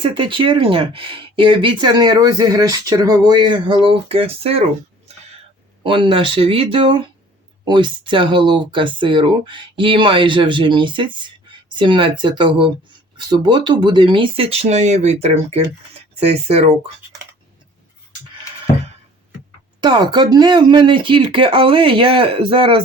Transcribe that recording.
Червня і обіцяний розіграш чергової головки сиру. Он наше відео. Ось ця головка сиру. Їй майже вже місяць. 17-го в суботу буде місячної витримки цей сирок. Так, одне в мене тільки, але я зараз.